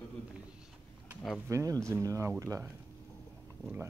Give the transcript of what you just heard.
Ap vini, l di m li nan wout la. La.